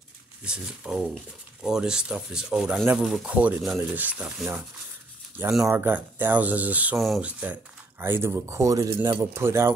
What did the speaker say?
This is old. All this stuff is old. I never recorded none of this stuff. Now, y'all know I got thousands of songs that I either recorded and never put out.